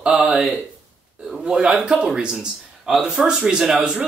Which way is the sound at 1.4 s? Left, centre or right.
Centre.